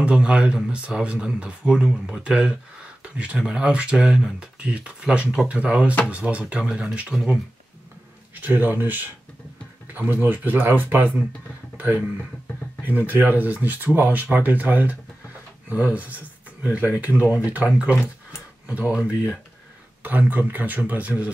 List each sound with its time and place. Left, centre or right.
0.0 s speech: centre
8.4 s speech: right
18.0 s a sound: right
20.0 s speech: right